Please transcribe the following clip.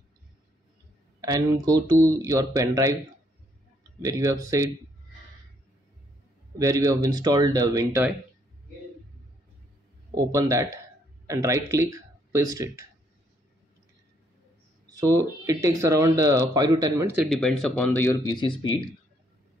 And go to your pen drive where you have installed the Ventoy. Open that and right click, paste it. So it takes around 5 to 10 minutes. It depends upon your PC speed.